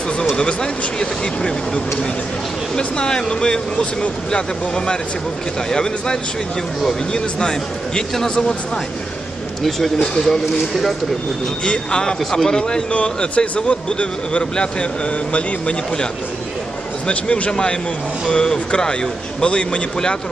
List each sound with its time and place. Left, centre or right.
0.4 s speech: left
2.8 s speech: left
9.6 s a man's voice: centre
11.6 s speech: left
12.9 s speech: left
17.1 s a man's voice: left
17.5 s speech: centre